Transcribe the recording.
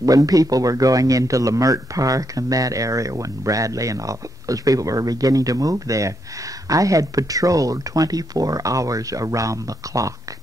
When people were going into Leimert Park and that area, when Bradley and all those people were beginning to move there, I had patrolled 24 hours around the clock.